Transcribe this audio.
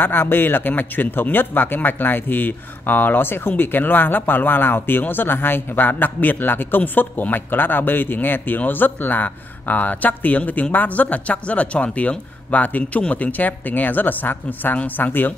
AB là cái mạch truyền thống nhất và cái mạch này thì nó sẽ không bị kén loa, lắp vào loa nào tiếng nó rất là hay. Và đặc biệt là cái công suất của mạch Class AB thì nghe tiếng nó rất là chắc tiếng, cái tiếng bass rất là chắc, rất là tròn tiếng, và tiếng trung và tiếng chép thì nghe rất là sáng sáng sáng tiếng.